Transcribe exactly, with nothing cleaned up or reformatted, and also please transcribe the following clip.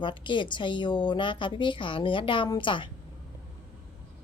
วัดเกตชัยโยนะคะพี่ๆขาเนื้อดำจ้ะ